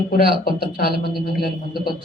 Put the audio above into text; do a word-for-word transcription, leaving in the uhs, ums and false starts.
కూడా కొంత చాలా మంది మహిళలు ముందుకు.